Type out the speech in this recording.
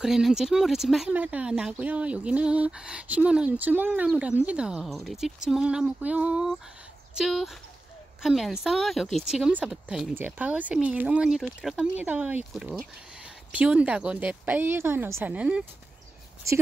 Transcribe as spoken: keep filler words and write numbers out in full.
그랬는지는 모르지만 해마다 나고요. 여기는 심어놓은 주목나무랍니다. 우리 집 주목나무고요. 쭉 가면서 여기 지금서부터 이제 바우새미 농원으로 들어갑니다. 입구로. 비 온다고 내 빨간 우산은 지금.